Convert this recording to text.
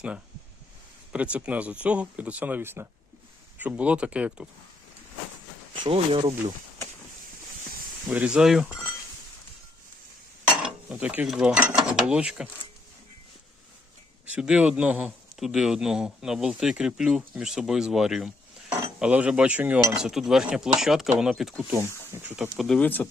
Прицепне з оцього під оце навісне. Щоб було таке, як тут. Що я роблю? Вирізаю отаких два уголочка. Сюди одного, туди одного. На болти кріплю, між собою зварюю. Але вже бачу нюанси. Тут верхня площадка, вона під кутом. Якщо так подивитися,